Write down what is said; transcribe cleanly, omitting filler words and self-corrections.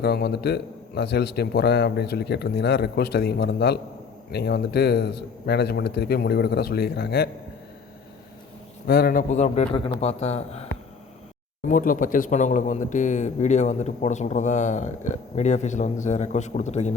இருக்கிறவங்க வந்துட்டு நான் சேல்ஸ் டீம் போகிறேன் அப்படின்னு சொல்லி கேட்டிருந்தீங்கன்னா, ரெக்வஸ்ட் அதிகமாக இருந்தால் நீங்கள் வந்துட்டு மேனேஜ்மெண்ட்டை திருப்பி முடிவெடுக்கிறதா சொல்லியிருக்கிறாங்க. வேறு என்ன புது அப்டேட் இருக்குன்னு பார்த்தா, ரிமோட்டில் பர்ச்சேஸ் பண்ணவங்களுக்கு வந்துட்டு வீடியோ வந்துட்டு போட சொல்கிறதா மீடியா ஆஃபீஸில் வந்து ரெக்வஸ்ட் கொடுத்துட்ருக்கீங்க.